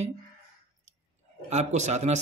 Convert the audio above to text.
आपको साधना।